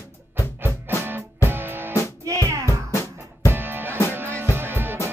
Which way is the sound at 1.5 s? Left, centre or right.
Right.